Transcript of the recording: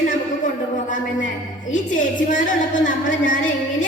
നമുക്ക് കൊണ്ടുപോകാമെന്ന്. ഈ ചേച്ചിമാരുള്ളപ്പോ ഞാൻ എങ്ങനെ